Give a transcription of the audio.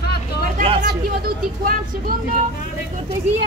Guardate un attimo tutti qua, un secondo, per cortesia.